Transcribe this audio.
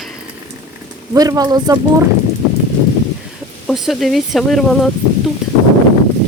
Вирвало забор. Ось, дивіться, вирвало тут.